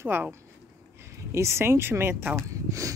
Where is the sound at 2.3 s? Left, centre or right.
Right.